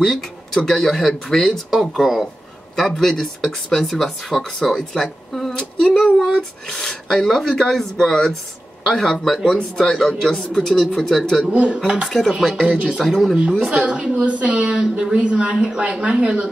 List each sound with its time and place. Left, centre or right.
0.0 s speech: centre
2.7 s speech: centre
5.6 s a sound: centre
6.7 s speech: centre
10.2 s speech: centre
11.5 s a woman's voice: right
12.1 s speech: centre
12.4 s a woman's voice: right
13.1 s speech: centre
13.4 s a woman's voice: centre